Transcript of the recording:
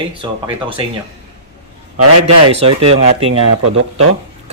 So pakita ko sa inyo. Alright guys, so ito yung ating produkto.